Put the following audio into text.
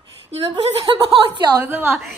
你们不是在包饺子吗？